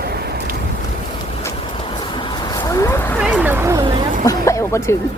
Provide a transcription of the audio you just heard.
On the train เอวมาถึง